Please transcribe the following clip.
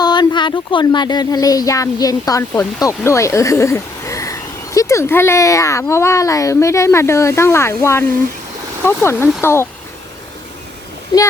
นพาทุกคนมาเดินทะเลยามเย็นตอนฝนตกด้วยเออ คิดถึงทะเลอ่ะ เพราะว่าอะไรไม่ได้มาเดินตั้งหลายวัน เพราะฝนมันตก เนี่ย